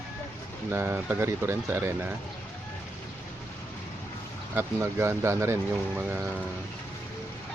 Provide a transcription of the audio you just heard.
Na taga rito rin sa arena. At naghahanda na rin yung mga